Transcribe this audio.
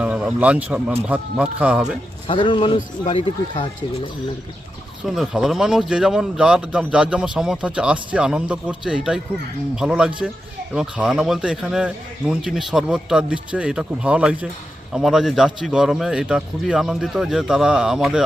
Lunch, ভাত ভাত খাওয়া হবে। সাধারণ মানুষ বাড়িতে কি খাওয়াচ্ছে গেলে আপনাদেরকে? সুন্দর, সাধারণ মানুষ যে যেমন যার যার যেমন সামর্থ্য আছে আসছে, আনন্দ করছে, এটাই খুব ভালো লাগছে। এবং খাওয়ানো বলতে এখানে নুন চিনি শরবতটা দিচ্ছে, এটা খুব ভালো লাগছে। আমরা যে যাচ্ছি গরমে, এটা খুবই আনন্দিত যে তারা আমাদের।